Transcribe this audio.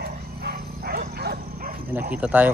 May nakita tayo.